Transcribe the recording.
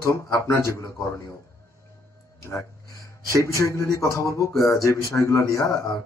আপনার যেগুলো করণীয় সেই বিষয়গুলো নিয়ে কথা বলবো, যে বিষয়গুলো নিয়ে।